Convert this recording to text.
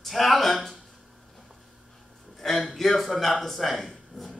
Talent and gifts are not the same.